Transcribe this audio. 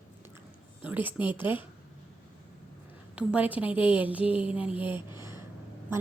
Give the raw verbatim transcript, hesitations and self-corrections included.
ನೋಡಿ ಸ್ನೇಹಿತರೆ, ತುಂಬಾ ಚೆನ್ನಾಗಿದೆ ಎಲ್ ಜಿ. ನನಗೆ.